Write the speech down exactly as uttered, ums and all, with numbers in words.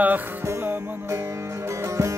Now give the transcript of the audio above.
Aman aman.